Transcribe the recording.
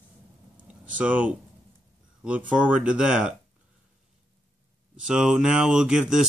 So, look forward to that. So now we'll give this